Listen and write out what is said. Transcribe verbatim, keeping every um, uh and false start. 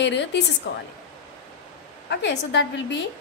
తీసేసుకోవాలి. Okay, so that will be.